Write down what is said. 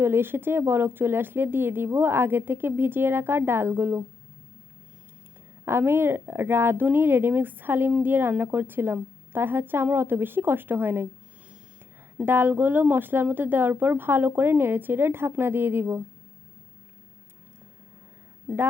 চলে এসেছে। বলক চলে আসলে দিয়ে দিব আগে থেকে ভিজিয়ে রাখা ডালগুলো। আমি রাঁধুনি রেডিমিক্স হালিম দিয়ে রান্না করছিলাম, তাই হচ্ছে আমার অত বেশি কষ্ট হয় নাই। ডালগুলো মশলার মধ্যে দেওয়ার পর ভালো করে নেড়ে চেড়ে ঢাকনা দিয়ে দিব।